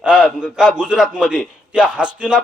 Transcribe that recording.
का गुजरातमध्ये त्या हस्तिना.